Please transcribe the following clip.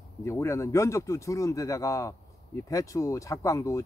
이제 올해는 면적도 줄은 데다가 이 배추 작광도.